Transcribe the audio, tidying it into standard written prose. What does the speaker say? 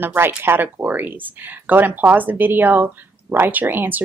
The right categories. Go ahead and pause the video, write your answer.